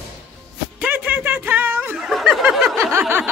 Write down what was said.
Te te te tam.